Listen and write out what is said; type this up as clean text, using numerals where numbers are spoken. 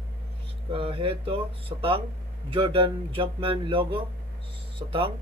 Saka heto, sa tongue, Jordan Jumpman logo sa tongue.